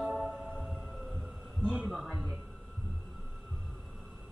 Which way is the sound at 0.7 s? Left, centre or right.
Centre.